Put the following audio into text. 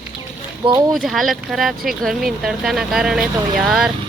બહુ જ હાલત ખરાબ છે ગરમી તડકાના કારણે તો યાર.